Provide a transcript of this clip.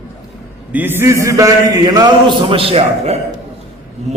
DCC ಬ್ಯಾಂಕಿಗೆ ಏನಾದರೂ ಸಮಸ್ಯೆ ಆದ್ರೆ.